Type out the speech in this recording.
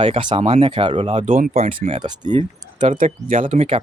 एका सामान्य खेळाडूला 2 पॉईंट्स मिळत असतील, तर ते ज्याला तुम्ही.